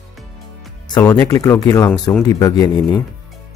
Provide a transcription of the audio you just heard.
Selanjutnya klik login langsung di bagian ini.